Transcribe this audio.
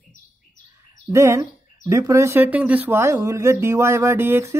Then differentiating this y, we will get dy by dx.